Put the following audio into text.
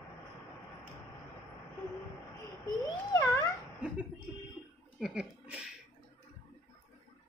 Iya.